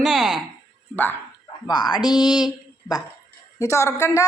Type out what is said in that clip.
ബാ വാടി ബാ, നീ തുറക്കണ്ട.